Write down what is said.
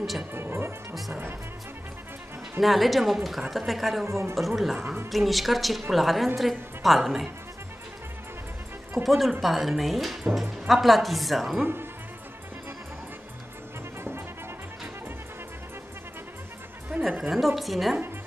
Început, o să ne alegem o bucată pe care o vom rula prin mișcări circulare între palme. Cu podul palmei aplatizăm până când obținem